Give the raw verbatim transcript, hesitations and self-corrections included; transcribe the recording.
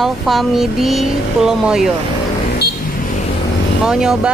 Alfamidi Pulomoyo. Mau nyoba?